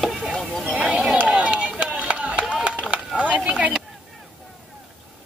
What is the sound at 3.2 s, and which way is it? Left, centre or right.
Speech, right.